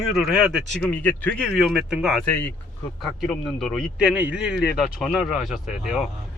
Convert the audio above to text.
공유를 해야 돼. 지금 이게 되게 위험했던 거 아세요? 그 갓길 없는 도로. 이때는 112에다 전화를 하셨어야 돼요.